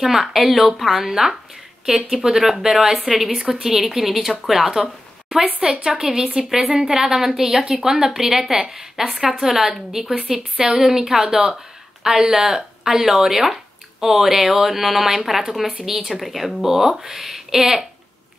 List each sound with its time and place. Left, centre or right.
0.0 s a woman's voice: centre
3.3 s a woman's voice: centre